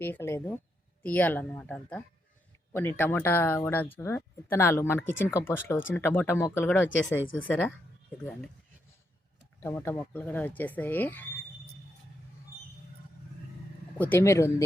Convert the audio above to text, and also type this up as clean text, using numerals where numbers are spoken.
పీకలేదు, తీయాలన్నమాట అంతా. కొన్ని టమోటా కూడా విత్తనాలు మన కిచెన్ కంపోస్ట్లో వచ్చిన టమోటా మొక్కలు కూడా వచ్చేసాయి చూసారా. ఇదిగోండి టమోటా మొక్కలు కూడా వచ్చేసాయి. కొత్తిమీర ఉంది.